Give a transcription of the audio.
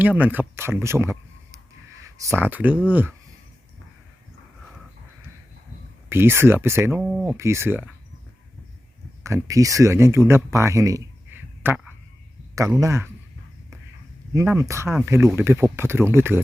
ยามนั้นครับท่านผู้ชมครับ สาธุเด้อ ผีเสื้อไปไสน้อ ผีเสื้อ คันผีเสื้อยังอยู่ในป่าแห่งนี้ กะกรุณานำทางให้ลูกได้ไปพบพระธุดงค์ด้วยเถิด